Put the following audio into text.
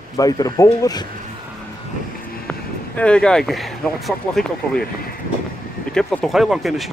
Betere bolders. Even kijken, welk vak lag ik ook alweer? Ik heb dat nog heel lang kunnen zien.